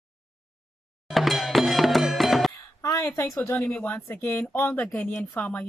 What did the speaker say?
Hi, thanks for joining me once again on the Ghanaian Farmer.